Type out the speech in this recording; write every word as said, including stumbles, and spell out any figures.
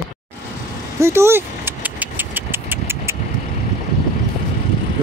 Doei doei.